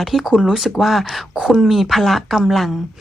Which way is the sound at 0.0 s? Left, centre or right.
Centre.